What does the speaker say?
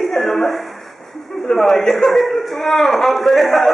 Ano ba? Ano ba yan?